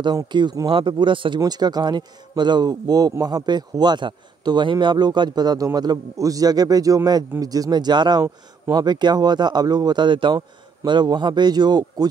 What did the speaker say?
हूँ कि वहाँ पे पूरा सचमुच का कहानी मतलब वो वहाँ पे हुआ था। तो वहीं मैं आप लोगों को आज बताता हूँ, मतलब उस जगह पे जो मैं जिसमें जा रहा हूँ वहाँ पे क्या हुआ था आप लोगों को बता देता हूँ। मतलब वहाँ पे जो कुछ।